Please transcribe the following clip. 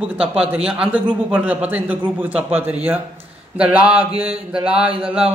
தப்பாக தெரியும், அந்த குரூப்பு பண்ணுறதை பார்த்தா இந்த குரூப்புக்கு தப்பாக தெரியும். இந்த லாகு, இந்த லா இதெல்லாம்.